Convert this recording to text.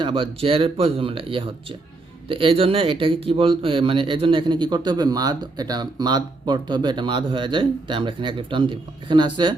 আবার জেরের পর জজমালা ইয়া হচ্ছে। তো এই জন্য এটাকে কি বল, মানে এই জন্য এখানে কি করতে হবে, মাদ, এটা মাদ পড়তে হবে, এটা মাদ হয়ে যায়, তাই আমরা এখানে এক টান দিব। এখানে আছে।